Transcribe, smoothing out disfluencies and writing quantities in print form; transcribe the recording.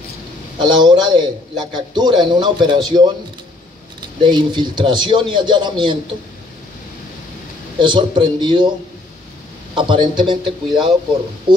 A la hora de la captura en una operación de infiltración y allanamiento, es sorprendido, aparentemente cuidado por